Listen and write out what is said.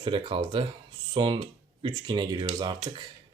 Süre kaldı. Son 3 güne giriyoruz artık.